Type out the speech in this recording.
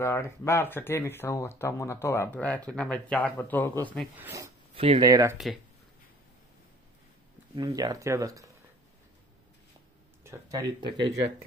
Bárcsak én is tanulhattam volna tovább, lehet, hogy nem egy gyárba dolgozni fillérekké. Mindjárt jövök. Csak kerítek egy zsebkendőt.